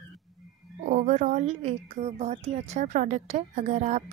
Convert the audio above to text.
Overall एक बहुत ही अच्छा प्रोडक्ट है। अगर आप